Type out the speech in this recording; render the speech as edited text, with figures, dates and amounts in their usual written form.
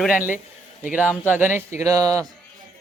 आणले. इकडं आमचा गणेश, इकडं.